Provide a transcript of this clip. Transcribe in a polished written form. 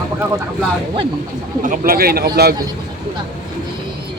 Pag ako naka-vlog. Naka-vlog eh, naka-vlog.